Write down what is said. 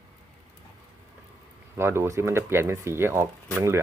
รอดูซิมันจะเปลี่ยนเป็นสีออกเหลือง